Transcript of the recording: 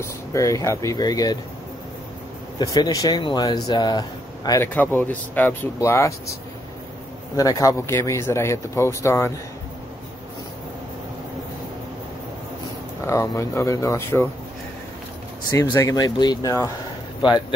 Very happy, very good. The finishing was, I had a couple just absolute blasts, and then a couple gimmies that I hit the post on. Oh, my other nostril seems like it might bleed now, but